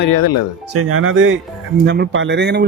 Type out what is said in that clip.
മര്യാദ അല്ലത്. പക്ഷെ ഞാനത് നമ്മൾ പലരും ഇങ്ങനെ.